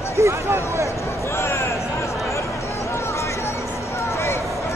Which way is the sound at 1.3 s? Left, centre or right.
Left.